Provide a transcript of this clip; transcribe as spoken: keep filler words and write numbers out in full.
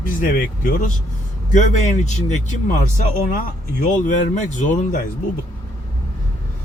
Biz de bekliyoruz. Göbeğin içinde kim varsa ona yol vermek zorundayız. Bu.